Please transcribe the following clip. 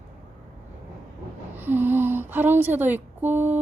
파랑새도 있고.